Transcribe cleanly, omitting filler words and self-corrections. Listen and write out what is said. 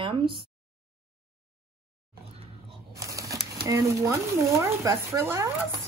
And one more, best for last.